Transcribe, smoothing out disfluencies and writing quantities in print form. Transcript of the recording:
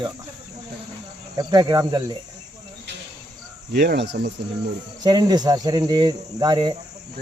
ಹೆಪ್ಟೆ ಗ್ರಾಮದಲ್ಲಿ. ಏನಣ್ಣ ಸಮಸ್ಯೆ ನಿಮ್ಮೂರಿಗೆ? ಚರಂಡಿ ಸರ್, ಚರಂಡಿ ದಾರಿ.